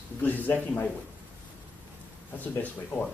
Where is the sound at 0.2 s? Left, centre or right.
Left.